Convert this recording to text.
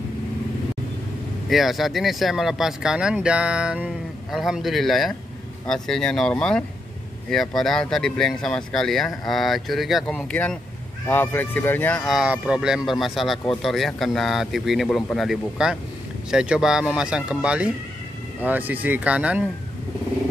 Ya, saat ini saya melepas kanan dan alhamdulillah ya, hasilnya normal. Ya, padahal tadi blank sama sekali ya. Curiga kemungkinan fleksibelnya problem bermasalah kotor ya, karena TV ini belum pernah dibuka. Saya coba memasang kembali sisi kanan.